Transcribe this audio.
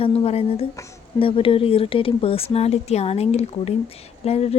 എന്ന് പറയുന്നത് എന്താ പറയുക, ഒരു ഇറിറ്റേറ്റിംഗ് പേഴ്സണാലിറ്റി ആണെങ്കിൽ കൂടിയും എല്ലാവരും ഒരു.